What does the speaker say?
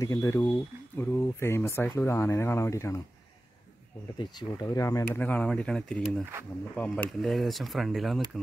ഒരു ഫേമസ് ആയിട്ടുള്ള ഒരു ആനേനെ കാണാൻ വേണ്ടിയിട്ടാണ്. ഇവിടെ തെച്ചിക്കോട്ട് രാമചന്ദ്രനെ കാണാൻ വേണ്ടിയിട്ടാണ് എത്തിയിരിക്കുന്നത്. നമ്മളിപ്പോൾ അമ്പലത്തിന്റെ ഏകദേശം ഫ്രണ്ടിലാണ് നിൽക്കുന്നത്.